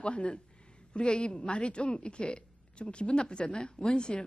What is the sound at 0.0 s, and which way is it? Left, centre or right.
A woman's voice, left.